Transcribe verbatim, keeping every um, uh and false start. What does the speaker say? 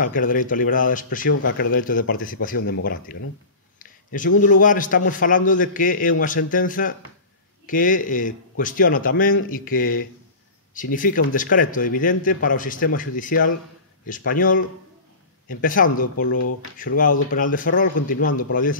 Calquer dereito á liberdade de expresión, calquer dereito de participación democrática, non? En segundo lugar, estamos falando de que é unha sentenza que eh, cuestiona tamén e que significa un descreto evidente para o sistema xudicial español, empezando polo Xulgado do Penal de Ferrol, continuando pola Audiencia.